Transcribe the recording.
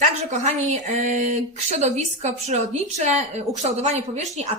Także, kochani, środowisko przyrodnicze, ukształtowanie powierzchni, a